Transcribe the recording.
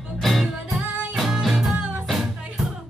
僕はダイヤル回したよ。